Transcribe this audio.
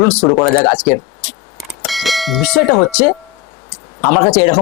শুরু করা যাক আজকের বিষয়টা হচ্ছে, আমার কাছে এরকম।